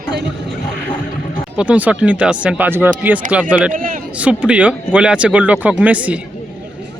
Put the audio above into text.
প্রথম শট নিতে আসছেন পাঁচঘোড়া পিএস ক্লাব দলের সুপ্রিয়, গোলে আছে গোলরক্ষক মেসি।